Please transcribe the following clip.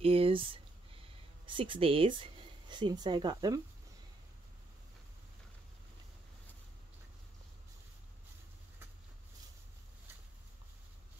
Is 6 days since I got them.